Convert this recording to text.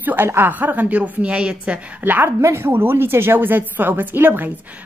سؤال آخر غنديرو في نهاية العرض، ما الحلول لتجاوز هذه الصعوبات الا بغيت؟